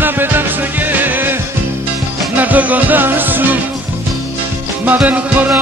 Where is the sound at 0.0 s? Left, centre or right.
Right.